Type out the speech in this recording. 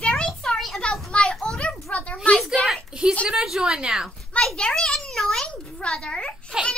Very sorry about my older brother. He's gonna join now. My very annoying brother. Hey.